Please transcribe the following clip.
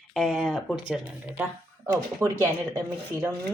പൊടിച്ചിടുന്നുണ്ട് കേട്ടോ. പൊടിക്കാൻ മിക്സിയിലൊന്ന്.